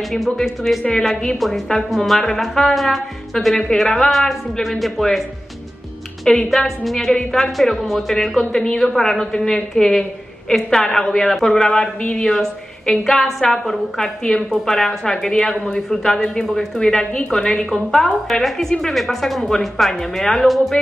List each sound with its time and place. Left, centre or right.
0.1 s speech: centre
6.2 s a woman's voice: centre
12.3 s a woman's voice: centre